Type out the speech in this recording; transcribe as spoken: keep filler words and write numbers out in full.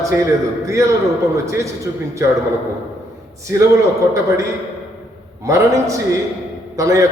చేయలేదు, క్రియల రూపంలో చేసి చూపించాడు మనకు. శిలువలో కొట్టబడి మరణించి తన యొక్క.